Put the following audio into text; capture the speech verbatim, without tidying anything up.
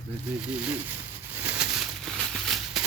ดิ้นดิ้นดิ้นดิ้น.